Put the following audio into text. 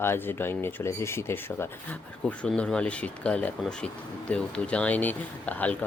আজ ড্রয়িং নিয়ে চলে এসেছি শীতের সকাল। আর খুব সুন্দর মানে শীতকাল, এখনও শীত তো যায়নি, হালকা।